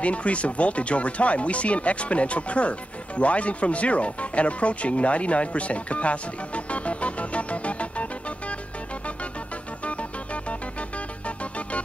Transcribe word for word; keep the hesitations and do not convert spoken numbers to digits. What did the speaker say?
Increase of voltage over time, we see an exponential curve, rising from zero and approaching ninety-nine percent capacity.